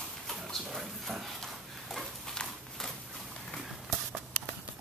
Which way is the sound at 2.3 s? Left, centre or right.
Centre.